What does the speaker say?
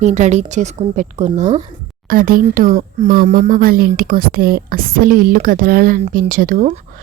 Ready చేసుకుని పెట్టుకున్నా. అదేంటో మా అమ్మమ్మ వాళ్ళ ఇంటికి వస్తే అస్సలు ఇల్లు కదలాలనిపించదు.